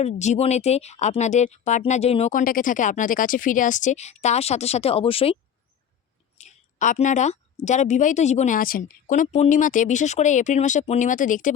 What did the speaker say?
জীবনেতে আপনাদের পার্টনার যদি নো কন্ট্যাক্টে থাকে, আপনাদের কাছে ফিরে আসছে। তার সাথে সাথে অবশ্যই আপনারা যারা বিবাহিত জীবনে আছেন, কোনো পূর্ণিমাতে, বিশেষ করে এপ্রিল মাসের পূর্ণিমাতে দেখতে।